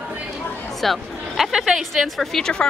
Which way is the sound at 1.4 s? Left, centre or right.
Centre.